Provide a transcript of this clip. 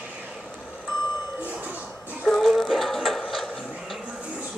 Going down.